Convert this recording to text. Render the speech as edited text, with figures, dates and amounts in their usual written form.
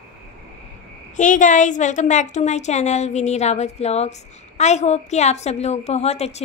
Hey guys, welcome back to my channel Vini Rawat vlogs. I hope कि आप सब लोग बहुत अच्छे।